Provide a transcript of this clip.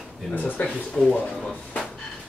I suspect he's old ah, cause.